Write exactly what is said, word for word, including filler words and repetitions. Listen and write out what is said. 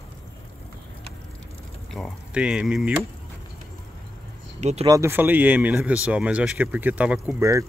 Ó, T M mil. Do outro lado eu falei M, né, pessoal? Mas eu acho que é porque tava coberto.